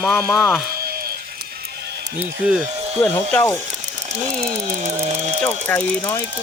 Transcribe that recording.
มา มา นี่คือเพื่อนของเจ้า นี่เจ้าไก่น้อย